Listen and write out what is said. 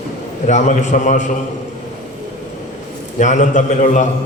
രാമകൃഷ്ണ മാഷും ഞാനും തമ്മിലുള്ള